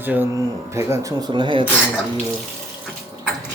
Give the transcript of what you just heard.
전 배관 청소를 해야 되는 이유.